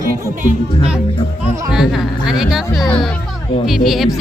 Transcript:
ขอขอบคุณทุกท่านนะครับ นะคะอันนี้ก็คือ PPFC.